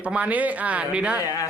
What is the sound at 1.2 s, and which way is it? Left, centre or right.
Speech, left.